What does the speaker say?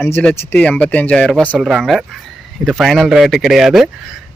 5,85,000 ரூபா சொல்கிறாங்க. இது ஃபைனல் ரேட்டு கிடையாது.